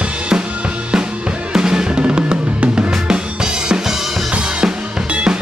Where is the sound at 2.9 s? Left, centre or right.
Centre.